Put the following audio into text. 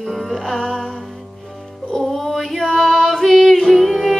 Du är. Och jag vill ge.